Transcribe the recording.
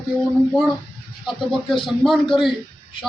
તેઓનું પણ આ તબક્કે સન્માન કરી.